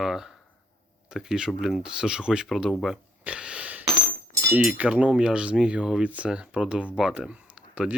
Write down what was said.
Такий, що, блін, все, що хоч, продовбе. І керном я ж зміг його відси продовбати. Тоді.